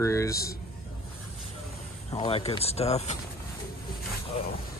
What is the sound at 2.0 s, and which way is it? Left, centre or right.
Speech, centre.